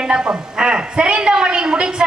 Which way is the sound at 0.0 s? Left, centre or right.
Centre.